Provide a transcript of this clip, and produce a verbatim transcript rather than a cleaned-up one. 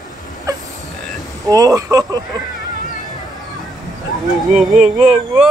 ओ वो वो वो वो।